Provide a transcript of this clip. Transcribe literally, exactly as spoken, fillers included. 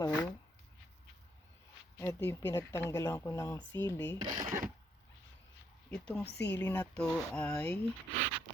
Hello. Ito yung pinagtanggalan ko ng sili. Itong sili na to ay